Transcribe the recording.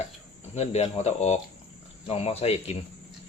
เงินเดือนหัวตะออก น้องมอไซค์อยากกิน